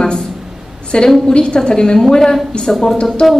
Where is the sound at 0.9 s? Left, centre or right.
Left; by 2.9 s centre.